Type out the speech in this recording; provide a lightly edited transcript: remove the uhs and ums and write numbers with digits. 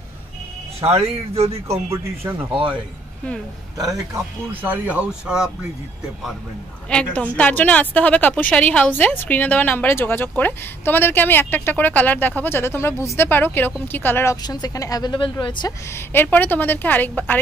শাড়ির যদি কম্পিটিশন হয় তাহলে কাপুর শাড়ি হাউস ছাড়া আপনি জিততে পারবেন না। একদম, তার জন্য আসতে হবে কাপুর শাড়ি হাউসে, স্ক্রিনে দেওয়া নাম্বারে যোগাযোগ করে। তোমাদেরকে আমি একটা একটা করে কালার দেখাবো যাতে তোমরা বুঝতে পারো কিরকম কি কালার অপশনস এখানে অ্যাভেলেবেল রয়েছে। এরপরে তোমাদেরকে আরেক